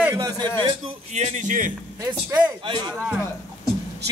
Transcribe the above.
Vila Azevedo e NG. Respeito. Aí.